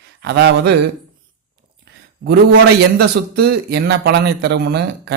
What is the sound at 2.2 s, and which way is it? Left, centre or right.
Speech, right.